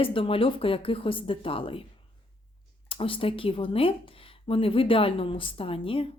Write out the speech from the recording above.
Домальовка якихось деталей. Ось такі вони. Вони в ідеальному стані.